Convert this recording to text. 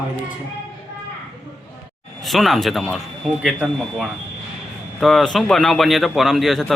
આવેલી છે. શું નામ છે તમારું? હું કેતન મકવાણા. તો શું બનાવ બન્યો તો પરમ દિવસે?